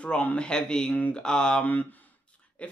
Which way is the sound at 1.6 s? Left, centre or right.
Left.